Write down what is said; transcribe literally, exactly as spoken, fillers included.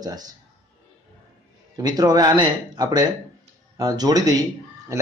પચાસ. તો મિત્રો, હવે આને આપણે જોડી દઈએ. એટલે.